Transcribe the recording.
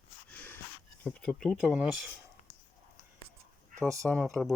Тобто тут у нас та сама проблема.